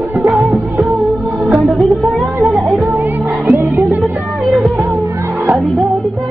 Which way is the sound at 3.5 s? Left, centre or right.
Right.